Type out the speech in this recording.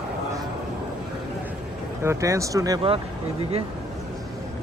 এবার tends to নেবাক এইদিকে।